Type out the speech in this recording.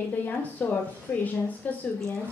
The young Sorbs, Frisians, Cassubians,